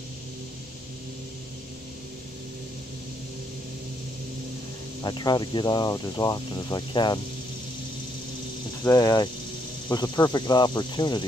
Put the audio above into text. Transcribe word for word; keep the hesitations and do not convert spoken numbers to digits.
I try to get out as often as I can. And today I was a perfect opportunity.